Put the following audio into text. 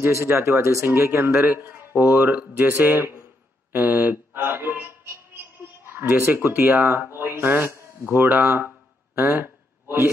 जैसे जातिवाचक संज्ञा के अंदर, और जैसे कुतिया है, घोड़ा है, ये।